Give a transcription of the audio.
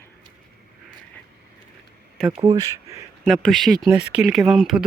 Також напишіть, наскільки вам подобається.